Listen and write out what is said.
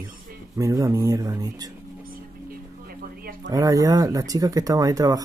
Menuda mierda han hecho. Ahora ya las chicas que estaban ahí trabajando.